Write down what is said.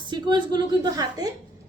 সিকোয়েন্সগুলো কিন্তু হাতে।